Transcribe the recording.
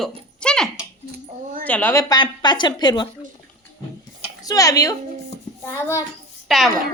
છે ને? ચલો, હવે પાછળ ફેરવો. શું આવ્યું? ટાવર. ટાવર.